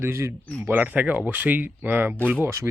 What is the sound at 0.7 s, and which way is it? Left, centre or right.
Speech, right.